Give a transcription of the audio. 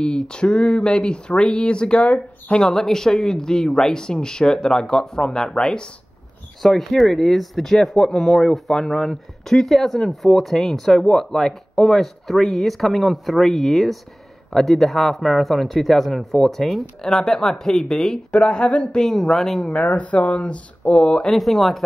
2, maybe 3 years ago. Hang on, let me show you the racing shirt that I got from that race. So here it is, the Jeff Watt Memorial Fun Run, 2014. So what, like almost 3 years, coming on 3 years. I did the half marathon in 2014 and I bet my PB, but I haven't been running marathons or anything like